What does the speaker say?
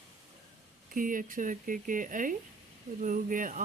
ಕಿ ಅಕ್ಷರಕ್ಕೆ KI, ರುಗೆ.